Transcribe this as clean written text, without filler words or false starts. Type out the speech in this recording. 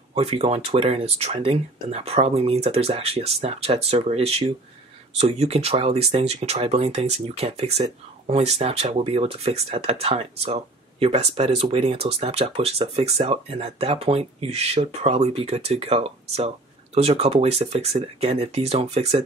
Or if you go on Twitter and it's trending, then that probably means that there's actually a Snapchat server issue. So you can try all these things, you can try a billion things, and you can't fix it. Only Snapchat will be able to fix it at that time. So your best bet is waiting until Snapchat pushes a fix out, and at that point, you should probably be good to go. So those are a couple ways to fix it. Again, if these don't fix it,